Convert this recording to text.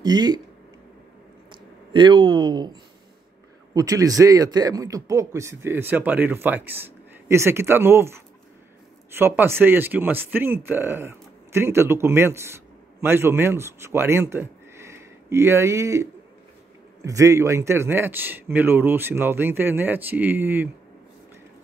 E eu utilizei até muito pouco esse aparelho fax. Esse aqui está novo. Só passei acho que umas 30 documentos, mais ou menos, uns 40. E aí veio a internet, melhorou o sinal da internet e